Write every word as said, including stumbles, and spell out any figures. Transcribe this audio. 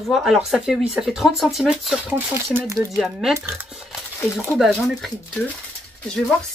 Alors ça fait, oui, ça fait trente centimètres sur trente centimètres de diamètre. Et du coup, bah, j'en ai pris deux. Je vais voir.